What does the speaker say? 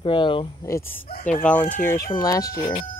Grow. It's their volunteers from last year.